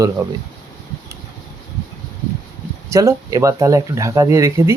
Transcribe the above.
হবে। চলো এবার তাহলে একটু ঢাকা দিয়ে রেখে দিই।